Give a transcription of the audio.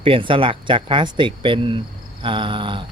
เปลี่ยนสลักจากพลาสติกเป็น